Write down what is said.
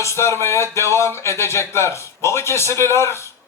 Göstermeye devam edecekler. Balıkesirliler.